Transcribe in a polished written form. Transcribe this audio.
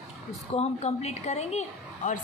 उसको हम कंप्लीट करेंगे और।